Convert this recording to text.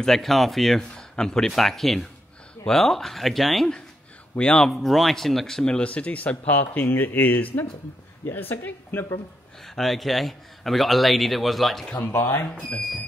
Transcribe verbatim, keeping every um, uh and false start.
Their car for you and put it back in. Well, again, we are right in the middle of the city, so parking is no problem. Yeah, it's okay, no problem. Okay, and we got a lady that was like to come by.